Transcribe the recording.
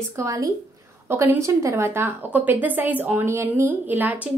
వేసుకోవాలి. ఒక నిమిషం తర్వాత ఒక పెద్ద సైజ్ ఆనియన్ని ఇలా చిన్న